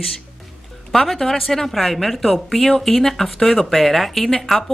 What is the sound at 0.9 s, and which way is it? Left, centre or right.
A woman's voice, centre.